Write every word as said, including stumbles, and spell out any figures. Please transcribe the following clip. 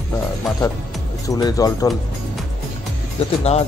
মাথার চুলে জল টল যাতে না।